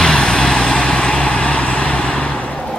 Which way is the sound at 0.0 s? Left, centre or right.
Centre.